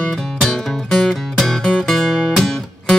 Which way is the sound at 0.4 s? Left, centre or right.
Centre.